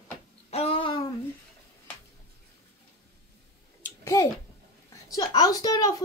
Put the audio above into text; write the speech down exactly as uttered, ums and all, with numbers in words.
Um. Okay, so I'll start off.